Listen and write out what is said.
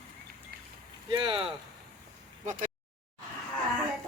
Ya.